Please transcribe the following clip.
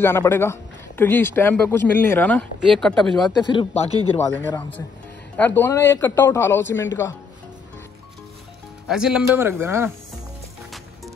जाना पड़ेगा क्योंकि इस टाइम पे कुछ मिल नहीं रहा ना। एक कट्टा भिजवाते फिर बाकी गिरवा देंगे आराम से। यार दोनों ने एक कट्टा उठा लो सीमेंट का, ऐसे लंबे में रख देना है ना।